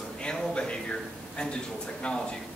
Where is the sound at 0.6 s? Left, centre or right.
Centre.